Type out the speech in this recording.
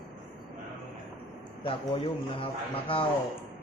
จาก volume นะครับ มาเข้า